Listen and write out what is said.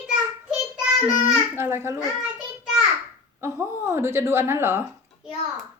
Titta อะไรคะลูก Mamma, titta! อ๋อดูจะดูอันนั้นเหรอ Ja.